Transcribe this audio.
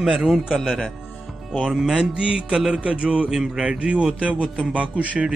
Maroon colour है और mehndi colour का जो एम्ब्रॉयडरी होता है वो तंबाकू शेड।